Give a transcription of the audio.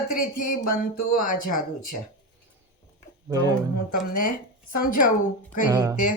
ગણતરીથી બનતું આ જાદુ છે. તો હું તમને સમજાવું કઈ રીતે.